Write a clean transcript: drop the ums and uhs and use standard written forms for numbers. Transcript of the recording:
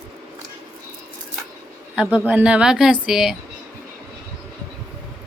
આ ભગવાનના વાઘા છે.